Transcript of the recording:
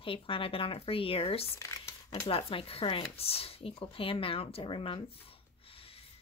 Pay plan. I've been on it for years. And so that's my current equal pay amount every month.